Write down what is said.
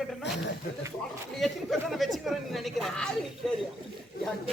நீ எத்தனை பேர் தானே வச்சுக்கிறேன்னு நினைக்கிறேன். யாருக்கு தெரியும்?